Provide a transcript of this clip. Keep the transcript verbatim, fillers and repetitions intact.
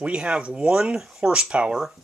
We have one horsepower.